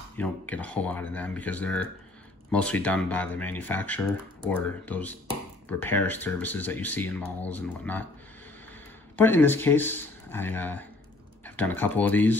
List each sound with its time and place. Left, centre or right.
0.2 s speech: centre
9.1 s speech: centre